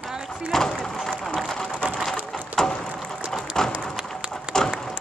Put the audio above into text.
No ale chwileczkę, proszę pana.